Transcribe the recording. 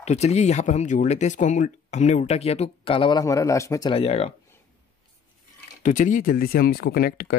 तो चलिए यहाँ पर हम जोड़ लेते हैं इसको। हमने उल्टा किया तो काला वाला हमारा लास्ट में चला जाएगा। तो चलिए जल्दी से हम इसको कनेक्ट कर।